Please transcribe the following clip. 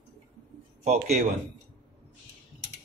For K1.